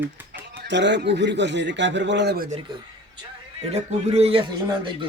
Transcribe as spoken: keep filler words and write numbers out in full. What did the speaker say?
তারা কুফুরি করছে, এটা কাফের বলা যাবে এদেরকে, এটা কুফুরি হয়ে গেছে ইমান থেকে।